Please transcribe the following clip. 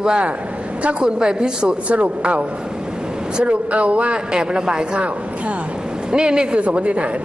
ว่าถ้าคุณไปพิสูจน์สรุปเอาว่าแอบระบายข้าว ค่ะ นี่คือสมมติฐาน